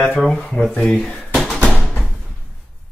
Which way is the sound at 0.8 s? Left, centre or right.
Centre.